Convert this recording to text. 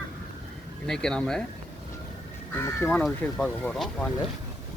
இன்றைக்கி நாம் ஒரு முக்கியமான ஒரு விஷயம் பார்க்க போகிறோம். வாங்க.